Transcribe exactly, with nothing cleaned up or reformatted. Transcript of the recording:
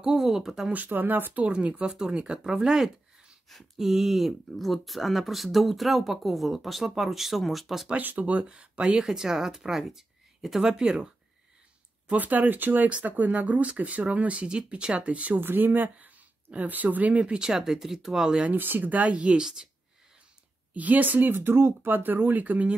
Упаковывала, потому что она вторник, во вторник отправляет. И вот она просто до утра упаковывала. Пошла пару часов, может, поспать, чтобы поехать отправить. Это во-первых. Во-вторых, человек с такой нагрузкой все равно сидит, печатает. Все время, все время печатает ритуалы. Они всегда есть. Если вдруг под роликами не